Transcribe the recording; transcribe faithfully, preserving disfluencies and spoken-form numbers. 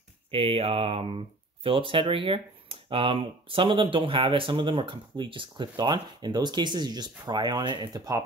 a um, Phillips head right here. Um, some of them don't have it. Some of them are completely just clipped on. In those cases, you just pry on it and to pop.